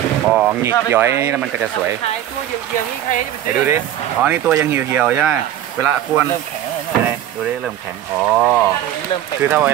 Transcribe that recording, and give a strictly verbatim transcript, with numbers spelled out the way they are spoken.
พอหงิกย้อยนี่มันก็จะสวย ขายตัวเหี่ยวๆนี่ใครจะไปซื้อ ไหนดูดิอ๋อนี่ตัวยังเหี่ยวๆใช่ไหมเวลากวน เริ่มแข็งแล้ว ไหนดูดิเริ่มแข็งอ๋อ เริ่ม คือถ้า